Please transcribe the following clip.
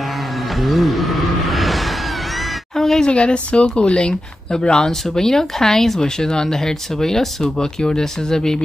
Now guys, look at this, so cooling. The brown superhero guys, bushes on the head superhero, super cute. This is the baby.